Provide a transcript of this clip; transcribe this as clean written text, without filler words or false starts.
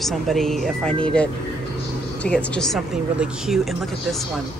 Somebody if I need it to get just something really cute. And look at this one.